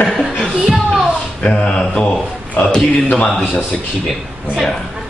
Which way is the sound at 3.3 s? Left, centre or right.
Centre.